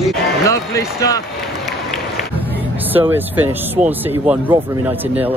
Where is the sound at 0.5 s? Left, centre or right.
Centre.